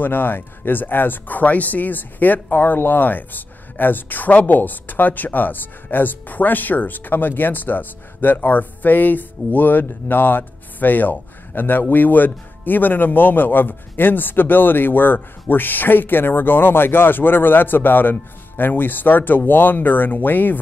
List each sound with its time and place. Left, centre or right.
0.0 s speech: left